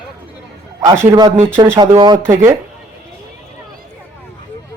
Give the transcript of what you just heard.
আশীর্বাদ নিচ্ছেন সাধু বাবার থেকে।